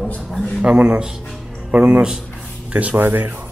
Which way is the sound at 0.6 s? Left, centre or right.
Right.